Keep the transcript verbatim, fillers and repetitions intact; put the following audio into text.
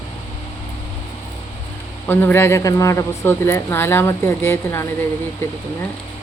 ഒന്ന് രാജാക്കന്മാരുടെ പുസ്തകത്തിലെ നാലാമത്തെ അധ്യായത്തിലാണ് ഇത് എഴുതിയിട്ടിരിക്കുന്നത്.